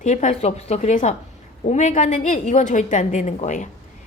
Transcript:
대입할 수 없어. 그래서 오메가는 1, 이건 절대 안 되는 거예요.